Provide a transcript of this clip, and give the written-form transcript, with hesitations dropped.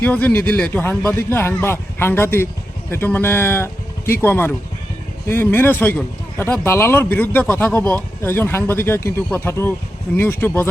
কিয় যে নিদিলে? এইটো সাংবাদিক নে সাংঘাতিক, এইটো মানে কি ক'ম আৰু, এই মেনেজ হৈ গ'ল। এটা দালালৰ বিৰুদ্ধে কথা ক'ব এজন সাংবাদিকে, কিন্তু কথাটো নিউজটো বজাই।